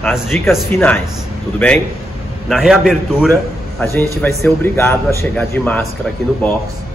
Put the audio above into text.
As dicas finais, tudo bem? Na reabertura, a gente vai ser obrigado a chegar de máscara aqui no box.